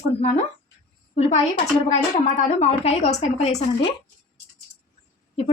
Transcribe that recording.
ఉల్లిపాయ, పచ్చిమిరపకాయలు, టమాటాలు, మామిడికాయ, దోసకాయ ముక్కలు వేసానండి. ఇప్పుడు.